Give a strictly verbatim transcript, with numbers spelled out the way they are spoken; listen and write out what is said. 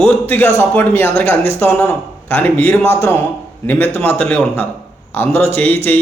పూర్తిగా సపోర్ట్ మీ అందరికీ అందిస్తూ ఉన్నాను. కానీ మీరు మాత్రం నిమిత్త మాత్రమే ఉంటున్నారు. అందరూ చేయి చేయి.